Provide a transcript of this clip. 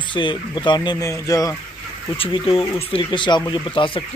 से बताने में या कुछ भी, तो उस तरीके से आप मुझे बता सकते।